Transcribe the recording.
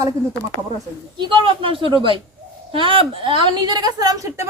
তাহলে কিন্তু তোমার খবর আছে। কি করবো আপনার ছোট ভাই? হ্যাঁ, আমার নিজের কাছে আম ছিটতে।